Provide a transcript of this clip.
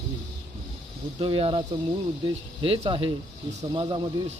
बुद्धविहाराचा मूळ उद्देश हेच आहे की समाजामध्ये.